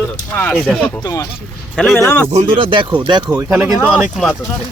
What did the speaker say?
এই দেখো, এই দেখো বন্ধুরা, দেখো দেখো এখানে কিন্তু অনেক মাছ আছে।